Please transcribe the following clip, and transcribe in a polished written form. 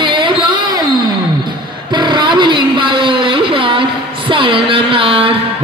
Traveling violation. Sayang naman.